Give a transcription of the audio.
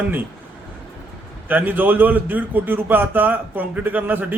त्यांनी जवळजवळ 1.5 कोटी रुपये आता कॉन्क्रीट करण्यासाठी.